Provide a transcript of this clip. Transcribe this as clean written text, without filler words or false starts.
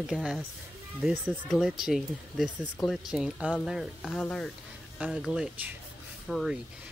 Guys, this is glitching. This is glitching. Alert, alert, a glitch free.